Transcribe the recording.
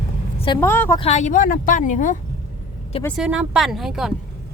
ใส่บ่เขาขายอยู่บ่น้ำปั่นนี่เหรอ จะไปซื้อน้ำปั่นให้ก่อน